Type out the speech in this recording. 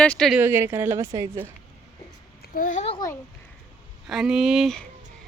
Study वगैरे करायला बसायचं. आणि.